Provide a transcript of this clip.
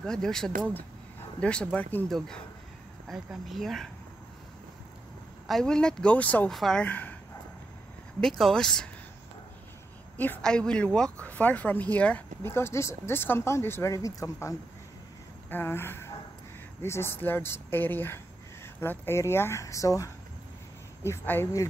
God, there's a dog. There's a barking dog. I come here. I will not go so far because if I will walk far from here, because this compound is very big compound. This is large area, lot area. So if I will